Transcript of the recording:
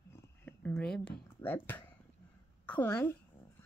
Rib. Rip. Corn.